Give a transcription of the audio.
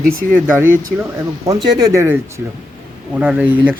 ডিসিতে দাঁড়িয়েছিল এবং পঞ্চায়েতে দাঁড়িয়েছিল ওনার এই ইলেকশন।